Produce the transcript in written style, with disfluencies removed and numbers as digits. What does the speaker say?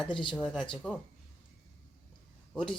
아들이 좋아해가지고 우리.